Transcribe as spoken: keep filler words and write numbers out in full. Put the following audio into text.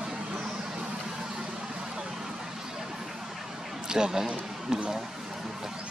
តែឥឡូវដុល្លារ។